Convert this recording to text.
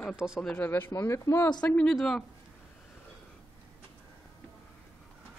T'en sors déjà vachement mieux que moi, 5 minutes 20.